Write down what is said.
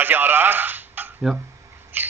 Jan Raas. Ja.